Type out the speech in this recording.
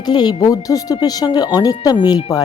এই বৌদ্ধ স্তূপের সঙ্গে অনেকটা মিল পাওয়া।